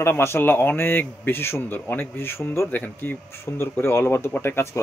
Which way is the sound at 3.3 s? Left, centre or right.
Left.